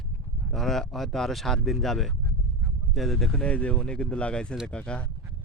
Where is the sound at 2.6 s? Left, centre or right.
Centre.